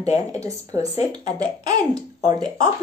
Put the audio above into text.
Then it is perceived at the end or the opposite.